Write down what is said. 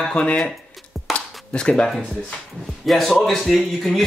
On it. Let's get back into this. Yeah, so obviously you can use